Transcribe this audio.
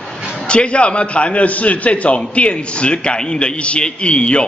接下来我们要谈的是这种电磁感应的一些应用。